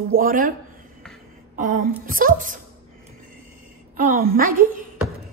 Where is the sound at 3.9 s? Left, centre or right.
Right.